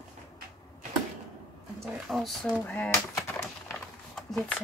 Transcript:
And I also have bits.